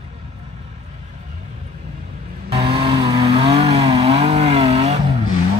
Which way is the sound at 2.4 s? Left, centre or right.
Right.